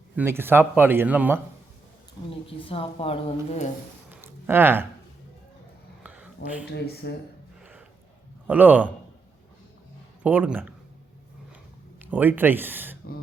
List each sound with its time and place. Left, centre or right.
0.2 s speech: centre
2.3 s speech: left
4.1 s a sound: centre
6.0 s a sound: centre
6.7 s speech: left
7.6 s a sound: centre
8.4 s speech: centre
10.2 s speech: centre
12.1 s speech: centre